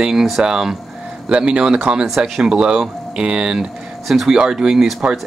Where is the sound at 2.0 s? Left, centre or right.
Centre.